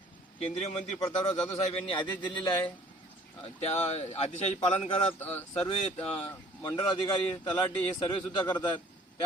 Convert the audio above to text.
केंद्रीय मंत्री प्रतापराव जाधव साहेब यांनी आदेश दिलेला आहे. त्या आदेशाचे पालन करत सर्व मंडळ अधिकारी, तलाठी हे सर्वे सुद्धा करतात. त्या.